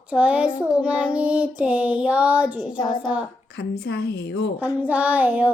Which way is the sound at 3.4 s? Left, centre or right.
Left.